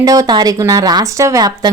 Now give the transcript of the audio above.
2వ తారీఖున రాష్ట్ర వ్యాప్తంగా.